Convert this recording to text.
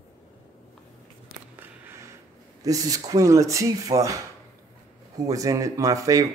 This is Queen Latifah, who was in my favorite,